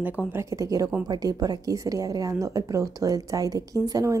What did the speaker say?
De compras que te quiero compartir por aquí sería agregando el producto del Tide de $15.99.